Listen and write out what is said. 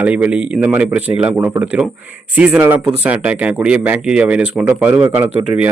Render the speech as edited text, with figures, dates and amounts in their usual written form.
தலைவலி இந்த மாதிரி பிரச்சனைகள்லாம் குணப்படுத்திடும். சீசனலாக புதுசாக அட்டாக் ஆகக்கூடிய பாக்டீரியா, வைரஸ் போன்ற பருவ கால தொற்று.